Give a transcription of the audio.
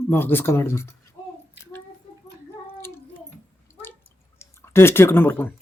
मग कसं का झाड टेस्ट एक नंबर पण.